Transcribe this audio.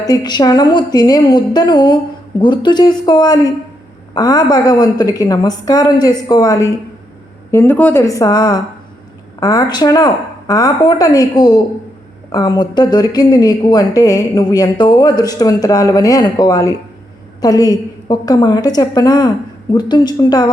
ప్రతి క్షణము తినే ముద్దను గుర్తు చేసుకోవాలి. ఆ భగవంతునికి నమస్కారం చేసుకోవాలి. ఎందుకో తెలుసా? ఆ క్షణం ఆ పూట నీకు ఆ ముద్ద దొరికింది నీకు అంటే నువ్వు ఎంతో అదృష్టవంతురాలువనే అనుకోవాలి. తల్లి, ఒక్క మాట చెప్పనా, గుర్తుంచుకుంటావా?